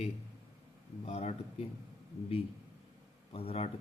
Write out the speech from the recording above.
ए 12%, बी 15.